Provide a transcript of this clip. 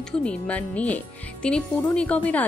নির্মাণ নিয়ে তিনি পুর নিগমের।